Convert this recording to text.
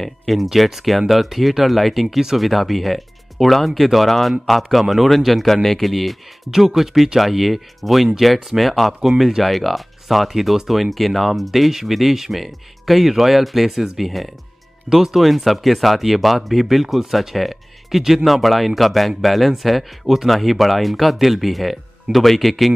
इन jets के अंदर theatre lighting की सुविधा भी है। उड़ान के दौरान आपका मनोरंजन करने के लिए जो कुछ भी चाहिए वो इन जेट्स में आपको मिल जाएगा। साथ ही दोस्तों, इनके नाम देश विदेश में कई रॉयल प्लेसेस भी हैं। दोस्तों, इन सबके साथ ये बात भी बिल्कुल सच है कि जितना बड़ा इनका बैंक बैलेंस है उतना ही बड़ा इनका दिल भी है। दुबई के किंग।